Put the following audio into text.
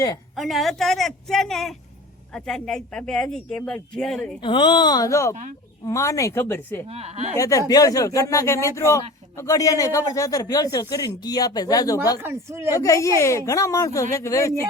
અને અત્યારે જ છે ને, અત્યારે નહીં વેજીટેબલ ભેળ. હા, જો માને ખબર છે કે અત્યારે ભેળસેળ કરી નાખે મિત્રો. ગઢિયાને ખબર છે, અત્યારે ભેળસેળ કરીને ઘી આપે જાજો ભાગ. માખણ સુલે. તો કે એ ઘણા માણસો છે કે વ્યવસ્થિત.